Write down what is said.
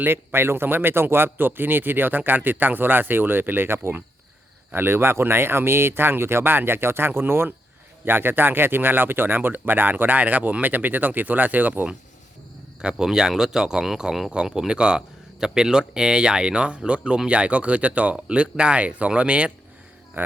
เล็กไปลงเสมอไม่ต้องกลัวจบที่นี่ทีเดียวทั้งการติดตั้งโซลาร์เซลล์เลยไปเลยครับผม หรือว่าคนไหนเอามีช่างอยู่แถวบ้านอยากจะเอาช่างคนนู้น อยากจะจ้างแค่ทีมงานเราไปเจาะน้ำบาดาลก็ได้นะครับผมไม่จำเป็นจะต้องติดโซลาร์เซลล์ครับผม ครับผมอย่างรถเจาะของผมนี่ก็จะเป็นรถแอร์ใหญ่เนาะรถลมใหญ่ก็คือจะเจาะลึกได้ 200 เมตร